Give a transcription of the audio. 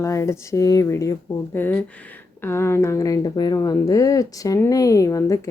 ஆயிடுச்சு வீடியோ போட்டு. நாங்கள் ரெண்டு பேரும் வந்து சென்னை வந்து.